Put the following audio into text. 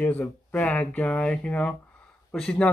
Is a bad guy, you know, but she's not.